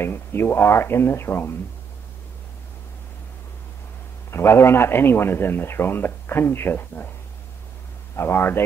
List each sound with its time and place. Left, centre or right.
0.0 s a man's voice: left
4.3 s a man's voice: left
8.2 s a man's voice: left